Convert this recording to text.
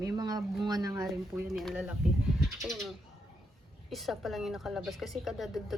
May mga bunga na nga rin po yan, ang lalaki. Ayun o. Isa pa lang yung nakalabas kasi kadadagdag.